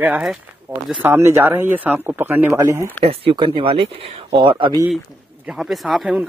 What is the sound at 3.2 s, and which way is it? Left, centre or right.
Speech, right.